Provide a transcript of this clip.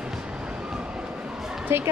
Take